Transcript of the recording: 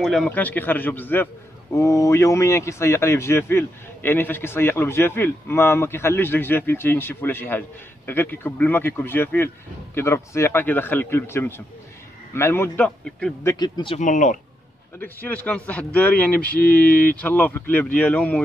ولا ما كانش كيخرجوا بزاف، ويوميا كيسيق ليه بجافيل. يعني فاش كيسيق له بجافيل ما كيخليش داك جافيل تينشف ولا شي حاجة، غير كيكب الماء كيكب جافيل، كيضرب التسيقه كيدخل الكلب تمتم. مع المدة الكلب بدا كيتنشف من اللور. هذاك الشيء علاش كنصح الدراري يعني باش يتهلاو في الكلاب ديالهم.